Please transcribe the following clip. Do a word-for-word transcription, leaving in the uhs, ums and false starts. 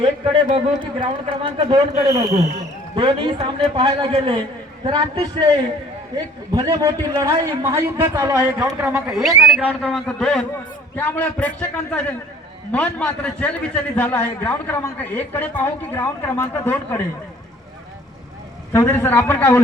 एक कडे बघू की ग्राउंड क्रमांक दोन कडे बघू, दोन्ही सामने पाहायला गेले तर अतिशय एक भले मोठी लढाई, महायुद्ध चालू आहे ग्राउंड क्रमांक एक आणि ग्राउंड क्रमांक दोन. त्यामुळे प्रेक्षकांचा मन मात्र चलबिचलित झालं आहे. ग्राउंड क्रमांक एक कडे पाहू की ग्राउंड क्रमांक दोन कडे? चौधरी सर, आपण काय बोलू?